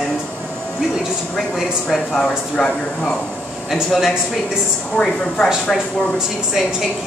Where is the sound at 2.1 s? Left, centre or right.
Centre.